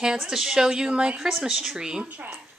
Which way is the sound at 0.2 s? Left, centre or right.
Centre.